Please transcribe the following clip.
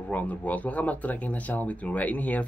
Around the world. Welcome back to Ranking Channel with me right in here.